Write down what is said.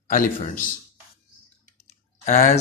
Elephants. As